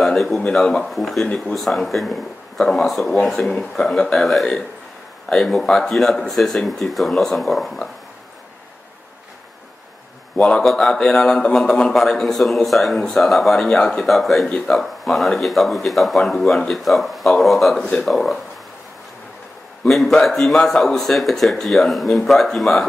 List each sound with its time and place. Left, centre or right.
0.0 s a sound: centre
0.6 s a man's voice: centre
10.3 s a man's voice: centre
10.6 s a man's voice: centre
19.8 s a man's voice: centre